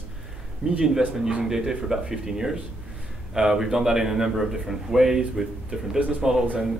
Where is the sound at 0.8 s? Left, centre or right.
Centre.